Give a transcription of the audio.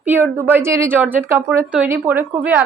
Pure Dubai cherry georgette কাপড়ের তৈরি, পরে খুবই।